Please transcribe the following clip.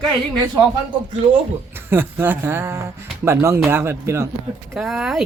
ใกล้ยังไหน2,000กว่ากิโลพุ่น บ้านน้องเหนือเพิ่นพี่น้องไกล